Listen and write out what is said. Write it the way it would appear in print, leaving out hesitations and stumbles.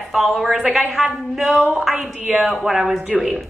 followers. Like, I had no idea what I was doing.